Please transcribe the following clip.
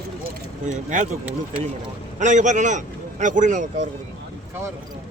கொஞ்சம் மேலே தூக்கம், ஒன்றும் தெரிய மாட்டேங்குது. அண்ணா, இங்கே பாருண்ணா. அண்ணா, கொடுங்க, கவர் கொடுங்க. கவர்.